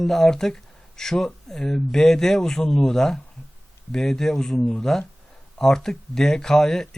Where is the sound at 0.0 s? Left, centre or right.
Centre.